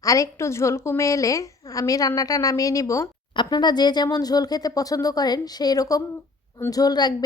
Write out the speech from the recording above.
আর একটু ঝোল কমে এলে আমি রান্নাটা নামিয়ে নিব। আপনারা যে যেমন ঝোল খেতে পছন্দ করেন সেই রকম ঝোল রাখবেন।